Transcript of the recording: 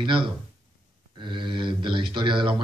De la historia de la humanidad.